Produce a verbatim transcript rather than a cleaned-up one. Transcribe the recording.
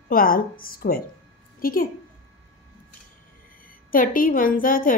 Twelve square. ठीक है, thirty one ज़ा।